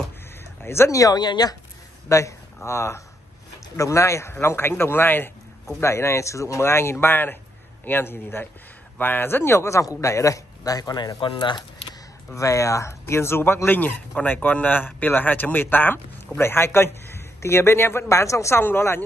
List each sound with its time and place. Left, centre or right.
0.7 s a man's voice: left
0.9 s speech: left
2.0 s a man's voice: left
5.8 s a man's voice: left
12.4 s a man's voice: left
18.6 s speech: left